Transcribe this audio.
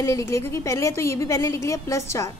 लिख लिया क्योंकि पहले है तो ये भी पहले लिख लिया, प्लस 4।